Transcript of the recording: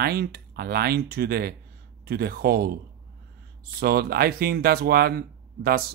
Aligned to the hole. So I think that's